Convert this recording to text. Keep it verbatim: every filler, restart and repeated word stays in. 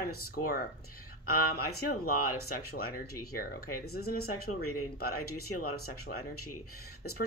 To score. Um, I see a lot of sexual energy here, okay? This isn't a sexual reading, but I do see a lot of sexual energy. This person